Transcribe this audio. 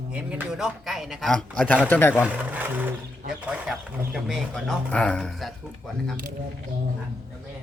เห็นกันอยู่เนาะใกล้นะครับ อ่ะอาจารย์เอาเจ้าแม่ก่อน เดี๋ยวขอจับเจ้าแม่ก่อนเนาะ อ่า สาธุก่อนนะครับเจ้าแม่